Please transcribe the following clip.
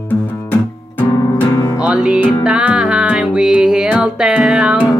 Only time will tell.